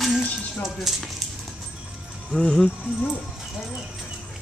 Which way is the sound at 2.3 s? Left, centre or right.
Centre.